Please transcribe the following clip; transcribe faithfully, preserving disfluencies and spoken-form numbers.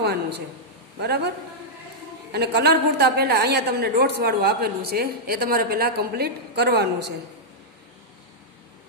છે, બરાબર? અને કલર પૂરતા પહેલાં અહીંયા તમને ડોટ્સવાળું આપેલું છે, એ તમારે પહેલાં કમ્પ્લીટ કરવાનું છે.